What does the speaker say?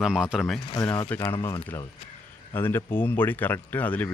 മാത്രമേ അതിനകത്ത് കാണുമ്പോൾ മനസ്സിലാവൂ. അതിന്റെ പൂമ്പൊടി കറക്റ്റ് അതിൽ.